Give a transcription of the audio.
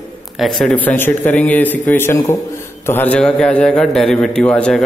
X से differentiate करेंगे इस इक्वेशन को तो हर जगह क्या आ जाएगा, डेरिवेटिव आ जाएगा।